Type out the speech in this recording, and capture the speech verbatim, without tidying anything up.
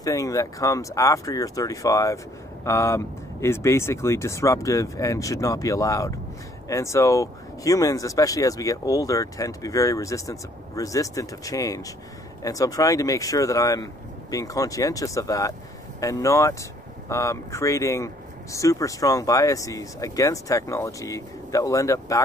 Thing that comes after you're thirty-five um, is basically disruptive and should not be allowed. And so humans, especially as we get older, tend to be very resistant, resistant of change. And so I'm trying to make sure that I'm being conscientious of that and not um, creating super strong biases against technology that will end up back.